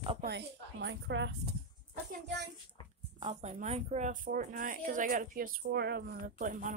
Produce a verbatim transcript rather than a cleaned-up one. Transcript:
I'll play Minecraft. Okay, I'm done. I'll play Minecraft, Fortnite, because I got a P S four. I'm gonna play Modern.